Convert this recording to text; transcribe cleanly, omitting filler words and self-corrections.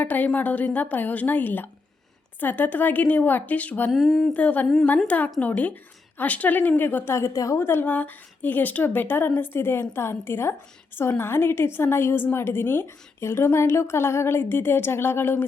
Try ಮಾಡೋದ್ರಿಂದ ಪ್ರಯೋಜನ ಇಲ್ಲ. ಸತತವಾಗಿ ನೀವು at least 1 month ಹಾಕಿ ನೋಡಿ, ಅಷ್ಟರಲ್ಲಿ ನಿಮಗೆ ಗೊತ್ತಾಗುತ್ತೆ, ಹೌದಲ್ವಾ, ಈಗ ಎಷ್ಟು ಬೆಟರ್ ಅನ್ನಿಸ್ತಿದೆ ಅಂತ ಅಂತೀರ. ಸೊ ನಾನು ಈ ಟಿಪ್ಸನ್ನು ಯೂಸ್ ಮಾಡಿದ್ದೀನಿ. ಎಲ್ಲರ ಮನೇಲೂ ಕಲಹಗಳು ಇದ್ದಿದ್ದೇ, ಜಗಳಗಳು.